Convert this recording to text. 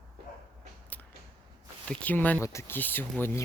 Такі в мене такі сьогодні.